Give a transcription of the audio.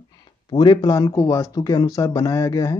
पूरे प्लान को वास्तु के अनुसार बनाया गया है।